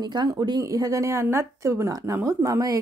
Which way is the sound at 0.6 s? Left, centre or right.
Right.